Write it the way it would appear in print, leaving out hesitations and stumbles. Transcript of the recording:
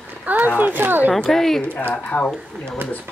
I want to see Charlie. Okay. How, you know, when this.